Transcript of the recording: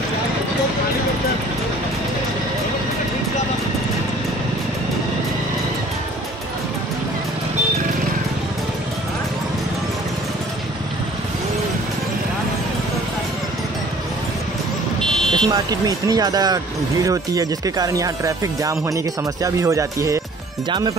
इस मार्केट में इतनी ज़्यादा भीड़ होती है जिसके कारण यहाँ ट्रैफिक जाम होने की समस्या भी हो जाती है। जाम में।